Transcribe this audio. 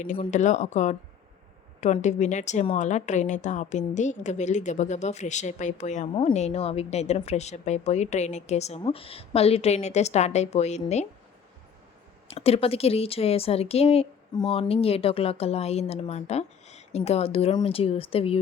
రేణిగుంటలో ఒక 20 మినిట్స్ ఏమో అలా ట్రైన్ అయితే ఆపింది. ఇంకా వెళ్ళి గబగబా ఫ్రెష్ అప్ అయిపోయాము. నేను అవిజ్ఞ ఇద్దరం ఫ్రెష్ అప్ అయిపోయి ట్రైన్ ఎక్కేసాము. మళ్ళీ ట్రైన్ అయితే స్టార్ట్ అయిపోయింది. తిరుపతికి రీచ్ అయ్యేసరికి మార్నింగ్ 8 o'clock అలా అయ్యిందనమాట. ఇంకా దూరం నుంచి చూస్తే వ్యూ.